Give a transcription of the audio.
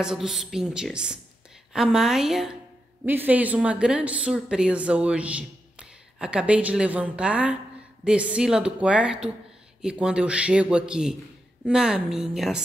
Casa dos Pinschers. A Maia me fez uma grande surpresa hoje. Acabei de levantar, desci lá do quarto e quando eu chego aqui na minha